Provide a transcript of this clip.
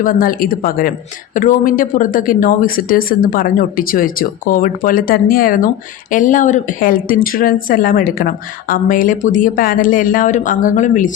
വന്നാൽ ഇത് പകരും. റൂമിന്റെ പുറത്തൊക്കെ നോ വിസിറ്റേഴ്സ് എന്ന് പറഞ്ഞ് ഒട്ടിച്ചു വെച്ചു. കോവിഡ് പോലെ തന്നെയായിരുന്നു. എല്ലാവരും ഹെൽത്ത് ഇൻഷുറൻസ് എല്ലാം എടുക്കണം. അമ്മയിലെ പുതിയ പാനലിലെ എല്ലാവരും അംഗങ്ങളും വിളിച്ചു.